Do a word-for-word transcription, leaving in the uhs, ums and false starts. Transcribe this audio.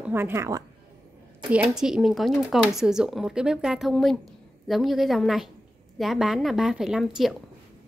Hoàn hảo ạ. Thì anh chị mình có nhu cầu sử dụng một cái bếp ga thông minh giống như cái dòng này, giá bán là ba phẩy năm triệu.